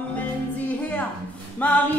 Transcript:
Kommen Sie her, Marie.